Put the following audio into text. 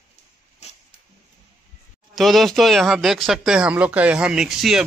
तो दोस्तों यहाँ देख सकते हैं हम लोग का यहाँ मिक्सी।